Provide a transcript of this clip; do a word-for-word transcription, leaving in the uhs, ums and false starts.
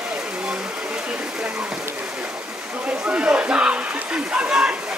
Mm.